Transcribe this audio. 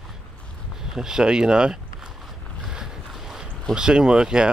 Just so you know. We'll soon work out.